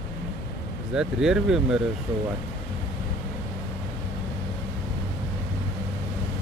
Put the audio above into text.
Is that rear view mirrors or what?